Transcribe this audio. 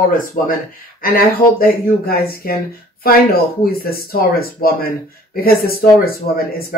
Taurus woman. And I hope that you guys can find out who is this Taurus woman, because this Taurus woman is